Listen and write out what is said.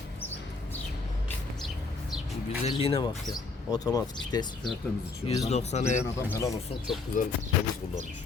Güzelliğine bak ya. Otomatik vites. Tertemiz içiyor. 190 Adam helal olsun, çok güzel temiz kullanmış.